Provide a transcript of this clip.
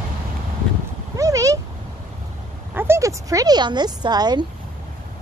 Maybe. I think it's pretty on this side.